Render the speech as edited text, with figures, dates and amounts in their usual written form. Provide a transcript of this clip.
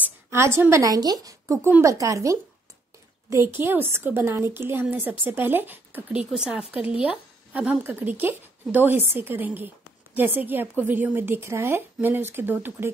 आज हम बनाएंगे कुकुम्बर कार्विंग। देखिए, उसको बनाने के लिए हमने सबसे पहले ककड़ी को साफ कर लिया। अब हम ककड़ी के दो हिस्से करेंगे, जैसे कि आपको वीडियो में दिख रहा है। मैंने उसके दो टुकड़े।